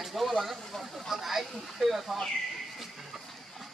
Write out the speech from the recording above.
ចូលឡើងអត់ឯងគឺថត។